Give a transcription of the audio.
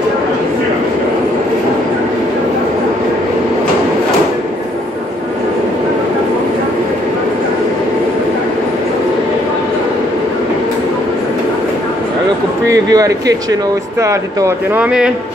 A little preview of the kitchen how we start it out, you know what I mean?